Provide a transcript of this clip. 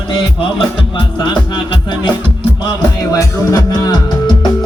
นี้ขอมาจังหวะสามชากันสักนิดมอบให้วัยรุ่นด้านหน้า